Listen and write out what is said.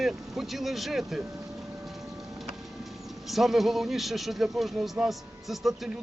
Хотіли жити. Саме головніше, що для кожного з нас, це стати людиною.